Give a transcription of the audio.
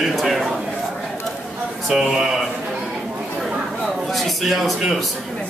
Into. So let's just see how this goes.